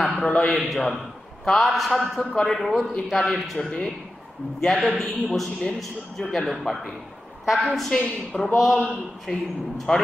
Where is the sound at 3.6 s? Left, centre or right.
Centre.